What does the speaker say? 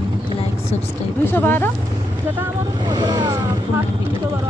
Like, subscribe. 212। ସେଟା ଆମର ନୁହଁ, ସେଟା ଫାଷ୍ଟ 212।